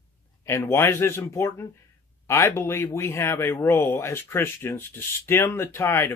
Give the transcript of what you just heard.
And why is this important? I believe we have a role as Christians to stem the tide of